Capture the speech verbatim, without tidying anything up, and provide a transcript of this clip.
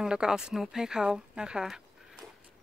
แล้วก็เอา snoep ให้เขานะคะ